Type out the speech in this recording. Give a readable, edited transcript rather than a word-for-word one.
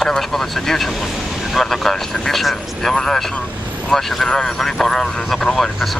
Шкода цю дівчинку, відверто кажучи. Тим більше, я вважаю, що в нашій державі взагалі пора вже запровадити.